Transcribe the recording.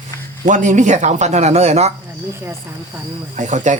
วันนี้มีแค่สามฝันเท่านั้นเลยเนาะ มีแค่สามฝันหมด ให้เข้าใจ